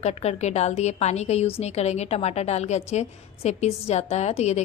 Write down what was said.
Cut करके डाल दिए, पानी का यूज़ नहीं करेंगे, टमाटर डाल के अच्छे से पिस जाता है। तो ये।